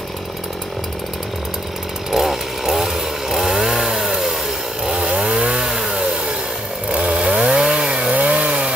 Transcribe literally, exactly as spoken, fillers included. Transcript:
(no speech)